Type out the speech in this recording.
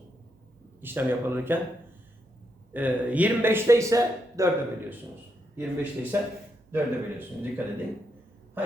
İşlem yapılırken. 25'te ise 4'e bölüyorsunuz. 25'te ise 4'e bölüyorsunuz. Dikkat edin.